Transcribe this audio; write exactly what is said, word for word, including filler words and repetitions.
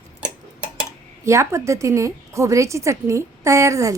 या पद्धतीने खोबऱ्याची चटणी तयार झाली.